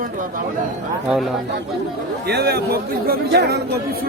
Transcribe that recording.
అవునవును.